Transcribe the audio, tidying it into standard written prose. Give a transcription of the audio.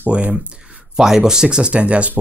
Poem, 5 or 6 stanzas.